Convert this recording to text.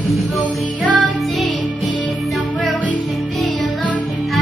Romeo, take me somewhere we can be alone.